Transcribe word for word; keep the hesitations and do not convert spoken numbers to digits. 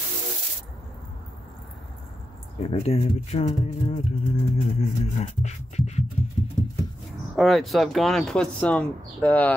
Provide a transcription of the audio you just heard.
All right, so I've gone and put some uh,